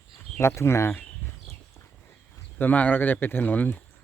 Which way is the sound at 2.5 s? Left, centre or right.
Left.